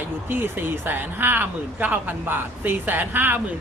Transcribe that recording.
อยู่ที่ 459,000 บาท